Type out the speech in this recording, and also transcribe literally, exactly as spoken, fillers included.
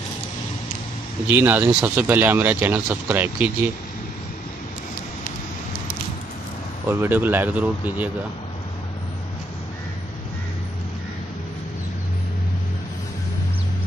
जी नाज़रीन, सबसे पहले आप मेरा चैनल सब्सक्राइब कीजिए और वीडियो को लाइक ज़रूर कीजिएगा।